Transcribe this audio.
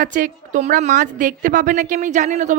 আছে, তোমরা মাছ দেখতে পাবে নাকি আমি জানি না, তবে।